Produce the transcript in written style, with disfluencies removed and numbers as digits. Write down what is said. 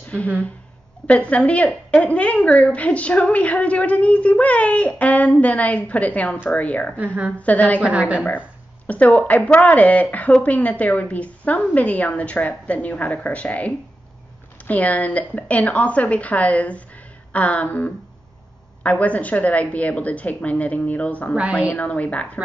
Mm-hmm. But somebody at Knitting Group had shown me how to do it an easy way, and then I put it down for a year. Uh-huh. So then I can remember. So I brought it hoping that there would be somebody on the trip that knew how to crochet. And also because I wasn't sure that I'd be able to take my knitting needles on the plane on the way back from